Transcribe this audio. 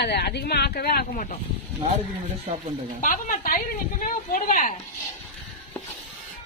அதை அதிகமா ஆக்கவே ஆக்க மாட்டோம். மேரேஜ் முன்னாடியே ஸ்டாப் பண்றேங்க. பாப்பமா, தயிர் நீ எப்பவுமே போடுவ.